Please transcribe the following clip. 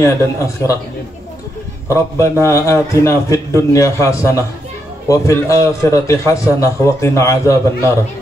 Dan akhirat. Rabbana atina fid dunya hasanah wa fil akhirati hasanah wa qina azabannar.